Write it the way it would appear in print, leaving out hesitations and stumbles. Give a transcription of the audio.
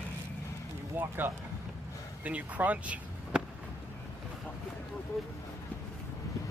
And you walk up. Then you crunch.